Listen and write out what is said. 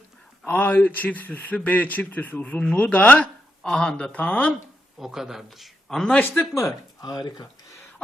A çift üssü B çift üssü uzunluğu da ahanda tam o kadardır. Anlaştık mı? Harika.